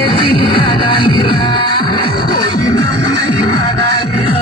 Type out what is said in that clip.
తాగాలిరా.